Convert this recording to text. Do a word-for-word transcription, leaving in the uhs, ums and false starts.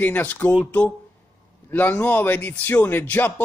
In ascolto la nuova edizione giapponese.